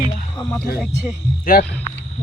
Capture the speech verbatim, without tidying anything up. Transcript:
আমার মাথা লাগছে। দেখ।